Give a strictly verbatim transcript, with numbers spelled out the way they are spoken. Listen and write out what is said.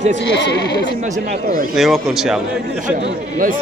ثلاثين ولا تسعة وثلاثين ما جا ما عطاوهاش. ايوا كلشي على الله. الله.